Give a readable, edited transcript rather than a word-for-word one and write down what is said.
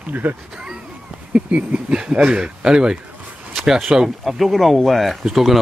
Anyway, yeah, so I've dug an hole there. He's dug an